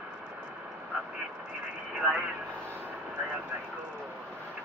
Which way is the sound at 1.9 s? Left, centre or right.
Right.